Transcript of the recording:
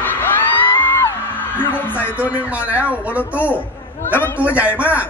คือผมใส่ตัวหนึ่งมาแล้วบนรถตู้ แล้วมันตัวใหญ่มาก